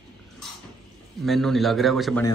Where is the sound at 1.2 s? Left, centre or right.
Centre.